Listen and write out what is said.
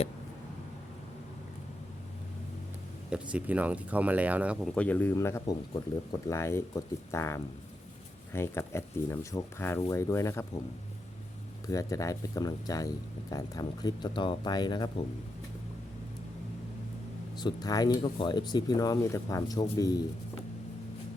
FC พี่น้องที่เข้ามาแล้วนะครับผมก็อย่าลืมนะครับผมกด love กดไลค์กดติดตาม ให้กับแอดตีนำโชคพารวยด้วยนะครับผม เพื่อจะได้เป็นกำลังใจในการทำคลิปต่อๆไปนะครับผม สุดท้ายนี้ก็ขอ FC พี่น้องมีแต่ความโชคดี